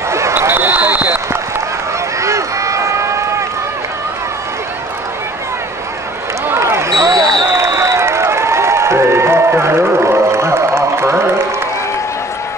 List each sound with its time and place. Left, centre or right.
0.1 s basketball bounce: right
2.1 s run: right
6.4 s basketball bounce: right